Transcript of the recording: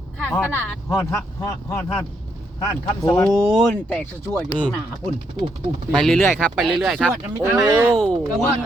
ข้างตลาด ฮอดฮ้านคำสวรรค์ โอ้ย แตกซั่วๆ อยู่ข้างหน้าพุ้น ไปเรื่อยๆ ครับ ไปเรื่อยๆ ครับ โอ้